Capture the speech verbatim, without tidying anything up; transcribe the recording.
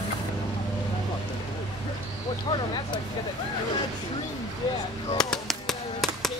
Well, it's harder on that side. You got that tree. Yeah.